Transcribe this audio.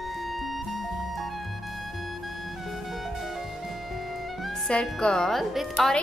Circle with orange.